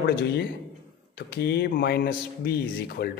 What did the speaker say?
આપણે જોઈએ તો k minus b is equal.